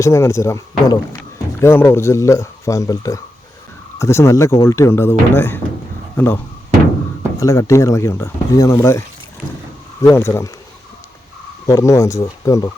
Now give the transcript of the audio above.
ഞാൻ കാണിച്ചു തരാം. ഇതുണ്ടോ, ഇത് നമ്മുടെ original fan belt. അത്യാവശ്യം നല്ല ക്വാളിറ്റി ഉണ്ട്. അതുപോലെ കണ്ടോ, നല്ല കട്ടിങ് കാര്യങ്ങളൊക്കെ ഉണ്ട്. ഇനി ഞാൻ നമ്മുടെ ഇത് കാണിച്ചു തരാം, പുറത്ത് വാങ്ങിച്ചത്. ഇത് കണ്ടോ.